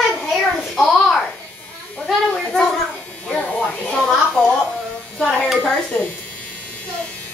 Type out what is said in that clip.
Have hair on his arm. What kind of weird person? It's not my fault. It's not a hairy person.